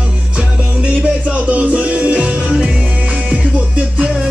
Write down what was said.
请问你欲走佗揣？你去我点点。